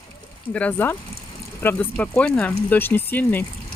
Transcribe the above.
Гроза, правда, спокойная, дождь не сильный.